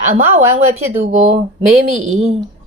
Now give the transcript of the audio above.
အမဝမ်းကွဲဖြစ်သူကိုမေးမိ၏။